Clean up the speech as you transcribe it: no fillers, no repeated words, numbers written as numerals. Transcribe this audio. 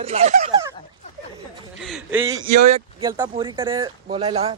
यो एक गेलता पोरीकडे बोलायला.